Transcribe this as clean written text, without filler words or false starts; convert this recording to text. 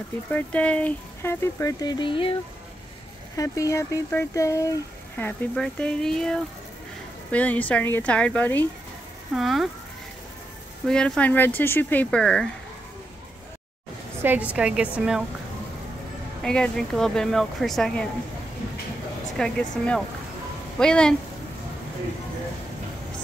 Happy birthday to you. Happy, happy birthday. Happy birthday to you. Waylon, you starting to get tired, buddy? Huh? We gotta find red tissue paper. See, I just gotta get some milk. I gotta drink a little bit of milk for a second. Just gotta get some milk. Waylon!